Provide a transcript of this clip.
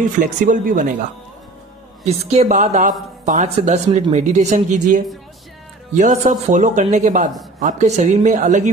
Flexible भी बनेगा। इसके बाद आप 5 से 10 मिनट मेडिटेशन कीजिए। यह सब फॉलो करने के बाद आपके शरीर में अलग ही।